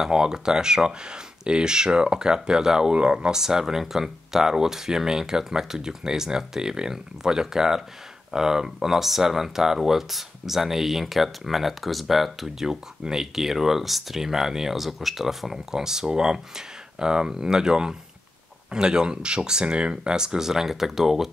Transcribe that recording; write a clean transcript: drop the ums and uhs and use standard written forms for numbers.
Hallgatásra, és akár például a NAS szerverünkön tárolt filmjeinket meg tudjuk nézni a tévén, vagy akár a NAS szerveren tárolt zenéinket menet közben tudjuk 4G-ről streamelni az okostelefonunkon, szóval nagyon, nagyon sokszínű eszköz, rengeteg dolgot.